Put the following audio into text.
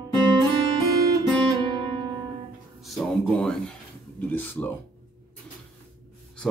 So I'm going to do this slow. So